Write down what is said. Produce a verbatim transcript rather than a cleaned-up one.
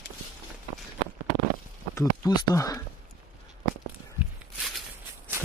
Тут пусто.